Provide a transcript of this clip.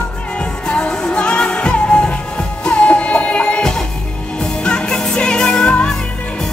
Out my name. I can see the writing.